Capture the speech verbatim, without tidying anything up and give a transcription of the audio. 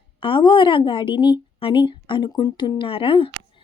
ఆవోరా గాడిని అని అనుకుంటున్నారా?